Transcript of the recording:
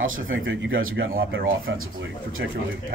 I also think that you guys have gotten a lot better offensively, particularly the